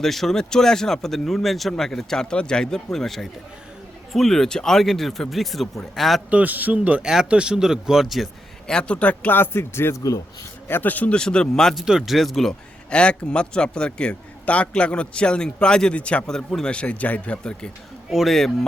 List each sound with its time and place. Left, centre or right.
0.0 s speech: centre
6.3 s a man's voice: right
7.0 s speech: centre
8.6 s speech: centre
9.4 s speech: left
10.7 s speech: left
11.1 s speech: centre
11.9 s speech: centre
12.9 s speech: left
18.3 s speech: centre